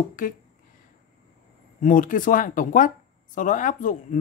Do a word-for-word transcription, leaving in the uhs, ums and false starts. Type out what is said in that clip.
Cái một cái số hạng tổng quát, sau đó áp dụng.